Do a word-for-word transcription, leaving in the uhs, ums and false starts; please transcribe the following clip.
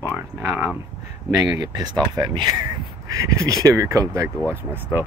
Barnes, man. I'm man gonna get pissed off at me if he ever comes back to watch my stuff.